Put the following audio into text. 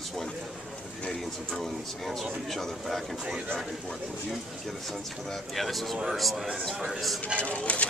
When the Canadiens and Bruins answered each other back and forth, back and forth. Did you get a sense for that? Yeah, this was worse than as far as the goals went.